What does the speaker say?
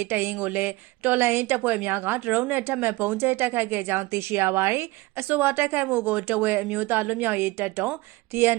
တပ်ရင်းကိုလည်းတော်လှန်ရေးတပ်ဖွဲ့များကဒရုန်းနဲ့ထပ်မံဗုံးကြဲတိုက်ခိုက်ခဲ့ကြောင်းသိရှိရပါတယ်။အဆိုပါတိုက်ခိုက်မှုကိုတဝဲအမျိုးသားလွတ်မြောက်ရေးတပ်တော် DN